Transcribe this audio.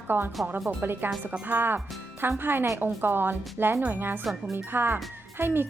กรของระบบบริการสุขภาพ ทั้งภายในองค์กรและหน่วยงานส่วนภูมิภาค ให้มี